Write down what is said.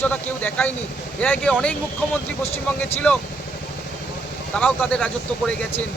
কেউ দেখায়নি। এর আগে অনেক মুখ্যমন্ত্রী পশ্চিমবঙ্গে ছিল, তারাও তাদের রাজত্ব করে গেছেন।